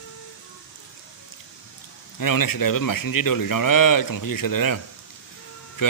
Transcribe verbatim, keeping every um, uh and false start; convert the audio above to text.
那我那时代被买升级都路上了，总会是的人。